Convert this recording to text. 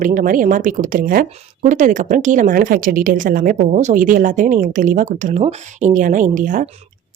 அப்படின்ற மாதிரி எம்ஆர்பி கொடுத்துருங்க. கொடுத்ததுக்கப்புறம் கீழே மேனுஃபேக்சர் டீட்டெயில்ஸ் எல்லாமே போகும். ஸோ இது எல்லாத்தையும் நீங்கள் தெளிவாக கொடுத்துடணும். Indiana India.